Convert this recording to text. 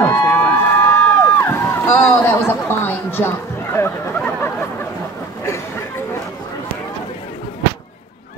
Oh, that was a fine jump.